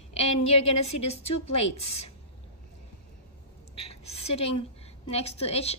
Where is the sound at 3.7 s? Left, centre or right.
Left.